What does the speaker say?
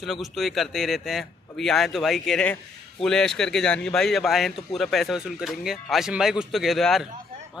ना कुछ तो ये करते ही रहते हैं। अभी आए तो भाई कह रहे हैं फुल ऐश करके जानी है भाई, जब आए हैं तो पूरा पैसा वसूल करेंगे। हाशिम भाई कुछ तो कह दो यार।